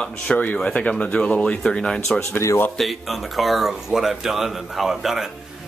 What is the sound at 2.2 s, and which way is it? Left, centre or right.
Speech, left.